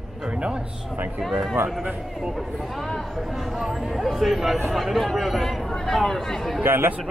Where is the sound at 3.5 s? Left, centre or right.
Centre.